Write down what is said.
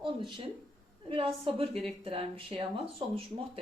Onun için biraz sabır gerektiren bir şey ama sonuç muhteşem.